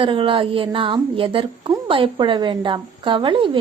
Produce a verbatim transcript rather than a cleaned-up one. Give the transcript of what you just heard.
நாம் எதற்கும் பயப்பட வேண்டாம், கவலை.